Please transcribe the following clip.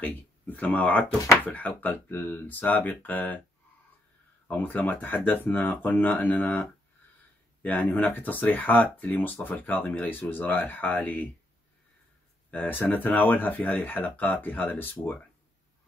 مثل ما وعدتكم في الحلقة السابقة أو مثل ما تحدثنا، قلنا أننا يعني هناك تصريحات لمصطفى الكاظمي رئيس الوزراء الحالي سنتناولها في هذه الحلقات لهذا الأسبوع.